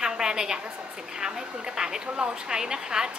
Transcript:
ทางแบรนด์เนี่ยอยากจะส่งสินค้ามาให้คุณกระต่ายได้ทดลองใช้นะคะ